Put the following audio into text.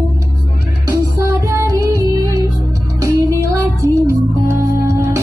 Ku sadari inilah cinta.